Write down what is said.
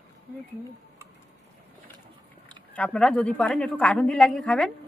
আপনারা যদি পারেন একটু কাসুন্দি লাগিয়ে খাবেন।